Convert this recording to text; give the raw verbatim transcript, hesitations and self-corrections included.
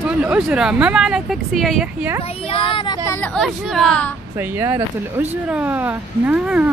الأجرة. ما معنى تاكسي يا يحيى؟ سيارة الأجرة. سيارة الأجرة، نعم.